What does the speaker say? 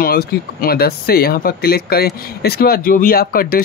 Mouse की मदद से यहाँ पर क्लिक करें। इसके बाद जो भी आपका।